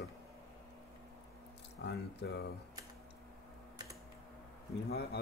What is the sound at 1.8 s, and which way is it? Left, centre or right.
Speech, left.